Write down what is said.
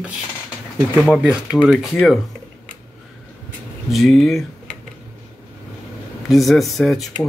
Ele tem uma abertura aqui, ó, de 17 por